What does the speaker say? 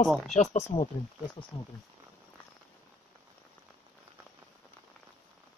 Сейчас посмотрим, сейчас посмотрим.